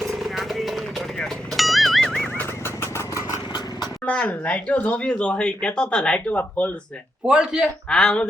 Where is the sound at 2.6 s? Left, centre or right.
Left.